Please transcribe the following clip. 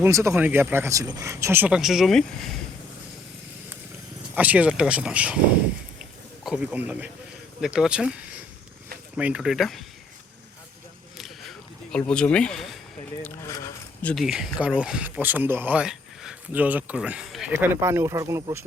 বুনছে তখন এই গ্যাপ রাখা ছিল। 6 শতাংশ জমি, 80,000 টাকা শতাংশ, খুবই কম দামে। দেখতে পাচ্ছেন মেইন রোড এটা, অল্প জমি। যদি কারো পছন্দ হয় যোগাযোগ করবেন। এখানে পানি ওঠার কোনো প্রশ্ন।